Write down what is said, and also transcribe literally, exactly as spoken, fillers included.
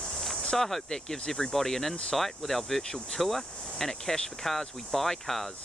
So I hope that gives everybody an insight with our virtual tour, and at Cash for Cars we buy cars.